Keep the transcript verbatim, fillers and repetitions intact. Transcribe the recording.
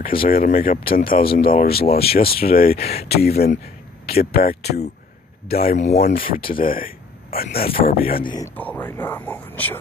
Because I got to make up ten thousand dollars lost yesterday to even get back to dime one for today. I'm that far behind the eight ball right now. I'm moving shit.